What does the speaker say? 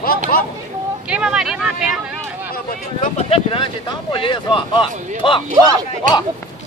Vamos, vamos. Queima a Marina na perna. Eu botei um campo até grande, tá uma moleza, ó, ó, ó, ó, ó.